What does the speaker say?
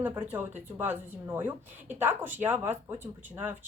Напрацьовуєте цю базу зі мною, і також я вас потім починаю вчити.